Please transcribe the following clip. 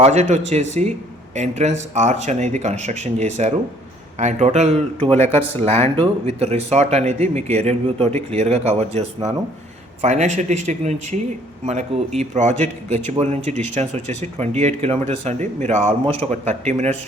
Project వచ్చేసి entrance arch అనేది construction చేశారు. And total 12 acres land with resort అనేది మీకు ఏరియల్ వ్యూ తోటి క్లియర్గా కవర్ చేస్తున్నాను. ఫైనాన్షియల్ డిస్ట్రిక్ట్ నుంచి మనకు ఈ ప్రాజెక్ట్ గచ్చిబౌలి నుంచి డిస్టెన్స్ వచ్చేసి 28 కిలోమీటర్స్ అండి. మీరు ఆల్మోస్ట్ ఒక 30 మినిట్స్.